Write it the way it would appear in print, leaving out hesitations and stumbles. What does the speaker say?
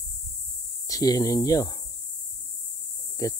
뒤에는요, 이렇게.